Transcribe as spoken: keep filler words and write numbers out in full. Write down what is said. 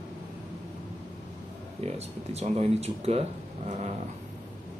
Ya, seperti contoh ini juga. Nah,